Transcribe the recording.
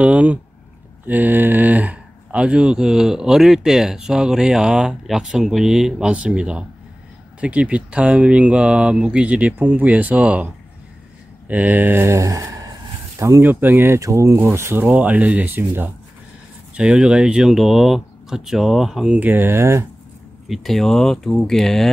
아주 어릴 때 수확을 해야 약성분이 많습니다. 특히 비타민과 무기질이 풍부해서 당뇨병에 좋은 것으로 알려져 있습니다. 자, 여주가 이 정도 컸죠. 한 개, 밑에요, 두 개.